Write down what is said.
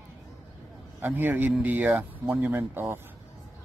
I'm here in the monument of